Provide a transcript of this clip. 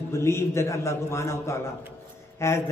Believe that Allah subhanahu wa ta'ala has.